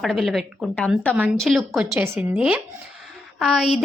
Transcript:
బిళ్ళ పెట్టుకుంటే అంత మంచి లుక్ వచ్చేసింది. ఇది.